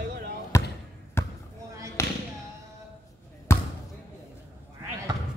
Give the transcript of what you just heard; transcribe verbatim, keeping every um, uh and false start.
Có đâu.